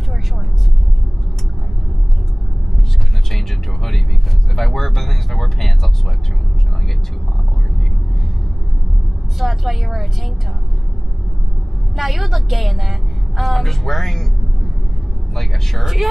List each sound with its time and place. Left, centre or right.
3.3 s a sound: centre
4.6 s vehicle: centre
9.4 s a woman's voice: centre
12.0 s a woman's voice: centre
15.8 s a woman's voice: centre